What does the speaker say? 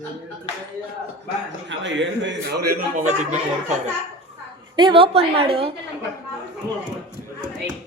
ಅವ್ರೇನೋ ಪಾಪ ಚಿಕ್ಕ ಮಾಡ್ತಾವ್ರೆ. ಏ, ಓಪನ್ ಮಾಡು.